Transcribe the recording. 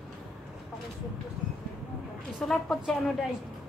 Isulat po si ano day.